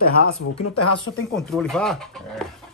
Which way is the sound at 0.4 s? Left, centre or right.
Left.